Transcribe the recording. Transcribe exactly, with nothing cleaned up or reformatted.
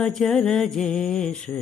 जरजेश।